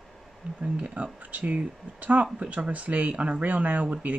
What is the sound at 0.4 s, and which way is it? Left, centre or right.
Speech, right.